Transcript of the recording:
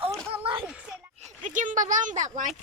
Oradalar. Bugün babam da var.